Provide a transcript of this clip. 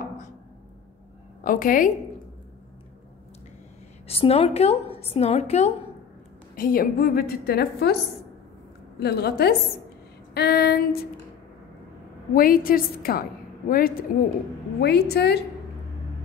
Okay. Snorkel، snorkel هي أنبوبة التنفس للغطس. And water ski، water.